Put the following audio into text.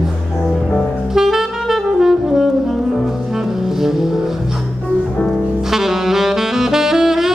(no speech)